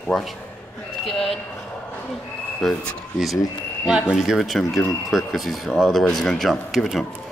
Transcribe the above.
Watch. Good. Good. Easy. Watch. When you give it to him, give him quick, because otherwise he's going to jump. Give it to him.